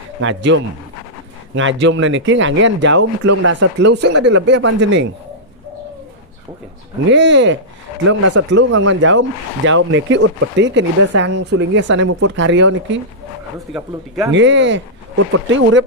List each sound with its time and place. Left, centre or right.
0.2 s speech: right
7.1 s speech: right
8.0 s speech: right
8.7 s speech: right
13.7 s speech: centre
14.3 s speech: right